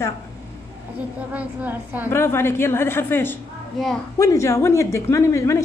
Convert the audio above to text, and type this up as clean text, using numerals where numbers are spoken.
عشان طبعا يطلع لسانك. برافو عليك. يلا هذا حرف إيش؟ ياء. وين جاء؟ وين يدك؟ ماني.